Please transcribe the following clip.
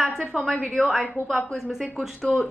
That's it for my video. I hope आपको इसमें से कुछ तो